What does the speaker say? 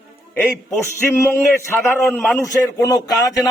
এই পশ্চিমবঙ্গে সাধারণ মানুষের কোনো কাজ না।